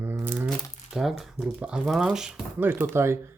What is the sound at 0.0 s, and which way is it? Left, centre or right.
Crumpling, right.